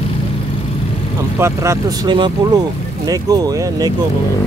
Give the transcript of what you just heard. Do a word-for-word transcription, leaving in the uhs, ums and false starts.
empat ratus lima puluh nego ya, nego.